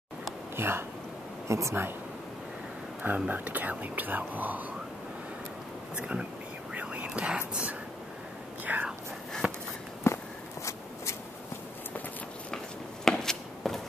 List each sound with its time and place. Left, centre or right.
0.6 s speech: right
3.3 s speech: right
5.9 s speech: centre
6.7 s whispering: centre
9.4 s walk: right
10.1 s walk: left
13.0 s walk: centre